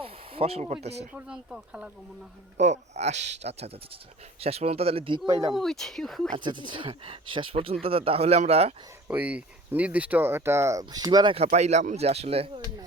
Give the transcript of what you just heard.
ফসল করতেছে। এই পর্যন্ত খালা গো মনে হয়। ও আচ্ছা আচ্ছা আচ্ছা আচ্ছা, শেষ পর্যন্ত তাহলে দিক পাইলাম। ওই যে, ওই। আচ্ছা আচ্ছা আচ্ছা, শেষ পর্যন্ত তাহলে আমরা ওই নির্দিষ্ট একটা সীমারেখা পাইলাম যে আসলে। না।